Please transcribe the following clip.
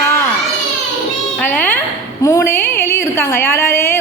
அதில் 3 எலி இருக்காங்க. யார் யார்?